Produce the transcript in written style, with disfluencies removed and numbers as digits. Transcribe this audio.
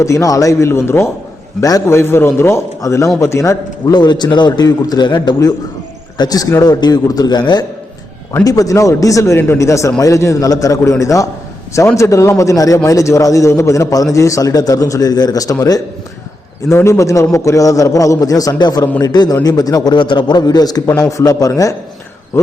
பார்த்தீங்கன்னா alloy wheel வந்துடும், back wiper வந்துடும். அது இல்லாமல் பார்த்தீங்கன்னா உள்ள ஒரு சின்னதாக ஒரு டிவி கொடுத்துருக்காங்க. டபிள்யூ டச் ஸ்க்ரீனோட ஒரு டிவி கொடுத்துருக்காங்க. வண்டி பார்த்தீங்கன்னா ஒரு டீசல் வேரியன்ட் வண்டி தான் சார். மைலேஜும் இது நல்லா தரக்கூடிய வண்டி தான். 7 சீட்டர்லாம் பார்த்தீங்கன்னா நிறைய மைலேஜ் வராது. இது வந்து பார்த்தீங்கன்னா 15 சாலிடாக தருதுன்னு சொல்லியிருக்காரு கஸ்டமர். இந்த வண்டியும் பார்த்தீங்கன்னா ரொம்ப குறைவாக தான் தரப்போகிறோம். அதுவும் பார்த்தீங்கன்னா சண்டே ஆஃபர் பண்ணிட்டு இந்த வண்டியும் பார்த்தீங்கன்னா குறைவாக தரப்போகிறோம். வீடியோ ஸ்கிப் பண்ணாமல் ஃபுல்லாக பாருங்கள்.